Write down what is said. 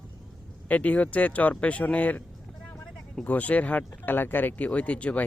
এটি হচ্ছে চরফ্যাশনের ঘোষেরহাট এলাকার একটি ঐতিহ্যবাহী।